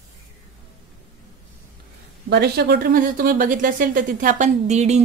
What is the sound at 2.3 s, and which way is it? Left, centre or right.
Speech, right.